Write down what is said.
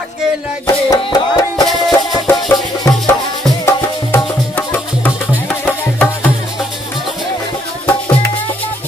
के लगे।